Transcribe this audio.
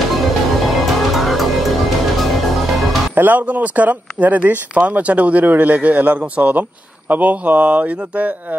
എല്ലാവർക്കും നമസ്കാരം. ഞാൻ രതീഷ്, ഫാം മച്ചാന്റെ പുതിയൊരു വീഡിയോയിലേക്ക് എല്ലാവർക്കും സ്വാഗതം. അപ്പോൾ ഇന്നത്തെ